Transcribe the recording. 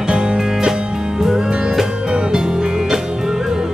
(no speech)